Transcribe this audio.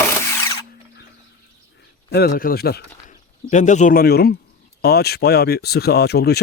Evet arkadaşlar. Ben de zorlanıyorum. Ağaç bayağı bir sıkı ağaç olduğu için.